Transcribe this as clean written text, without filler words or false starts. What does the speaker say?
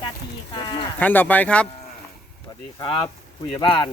กาทีค่ะ ท่านต่อไปครับ สวัสดีครับ ผู้ใหญ่บ้าน